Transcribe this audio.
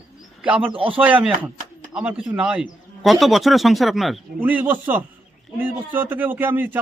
আমার অসহায় আমি এখন, আমার কিছু নাই। কত বছরের সংসার আপনার? 19 বছর, 19 বছর থেকে ওকে আমি।